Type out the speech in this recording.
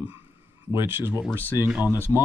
which is what we're seeing on this monitor.